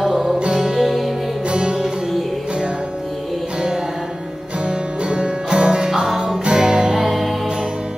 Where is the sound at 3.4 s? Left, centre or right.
Right.